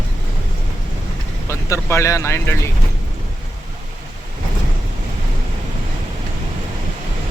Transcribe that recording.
Pantharpalya, Nayandahalli.